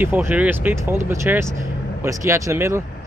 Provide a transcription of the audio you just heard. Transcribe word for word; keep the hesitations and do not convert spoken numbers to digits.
forty rear split foldable chairs with a ski hatch in the middle.